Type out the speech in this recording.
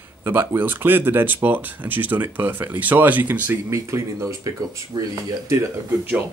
The back wheel's cleared the dead spot and she's done it perfectly. So as you can see, me cleaning those pickups really did a good job.